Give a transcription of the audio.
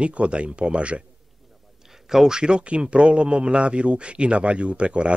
Niko da im pomaže. Kao širokim prolomom naviru i navaljuju preko.